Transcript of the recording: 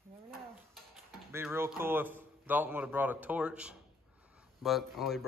You never know. Be real cool if Dalton would have brought a torch, but all he